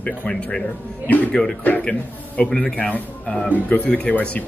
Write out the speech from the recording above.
Bitcoin trader, you could go to Kraken, open an account, go through the KYC.